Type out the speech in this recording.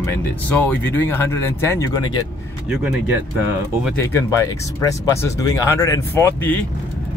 It. So if you're doing 110, you're gonna get overtaken by express buses doing 140.